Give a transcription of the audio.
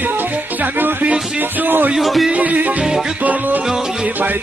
Ce-am iubit și ce-o iubit, cât pe lume o mai.